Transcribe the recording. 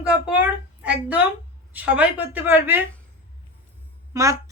কাপড় একদম সবাই পরতে পারবে। মাত্র।